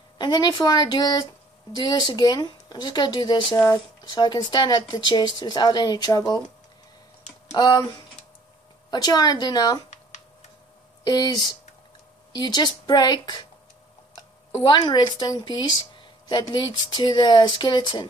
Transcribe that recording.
And then if you want to do this again, I'm just going to do this so I can stand at the chest without any trouble. What you want to do now is you just break one redstone piece that leads to the skeleton.